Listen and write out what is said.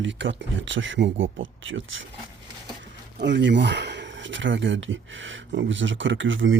Delikatnie coś mogło podciec, ale nie ma tragedii. No, widzę, że korek już wymieniony.